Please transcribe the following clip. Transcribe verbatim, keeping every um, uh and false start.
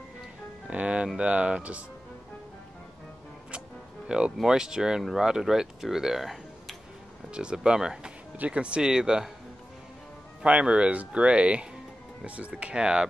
And uh, just held moisture and rotted right through there, which is a bummer. But you can see the primer is gray. This is the cab.